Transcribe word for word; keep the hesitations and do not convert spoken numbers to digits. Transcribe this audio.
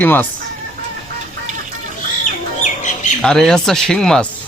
মাছ, আর এই হচ্ছে শিং মাছ।